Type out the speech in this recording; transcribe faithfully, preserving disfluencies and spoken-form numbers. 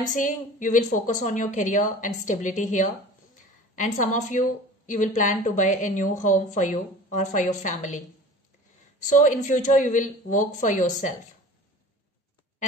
I'm seeing you will focus on your career and stability here. And some of you, you will plan to buy a new home for you or for your family. So in future, you will work for yourself.